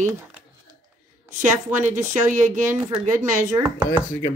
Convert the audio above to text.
Chef wanted to show you again for good measure. This is going to